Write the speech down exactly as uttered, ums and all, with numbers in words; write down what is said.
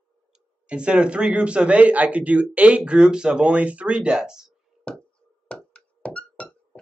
Instead of three groups of eight, I could do eight groups of only three desks.